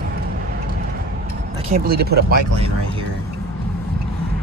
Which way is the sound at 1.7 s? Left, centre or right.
Right.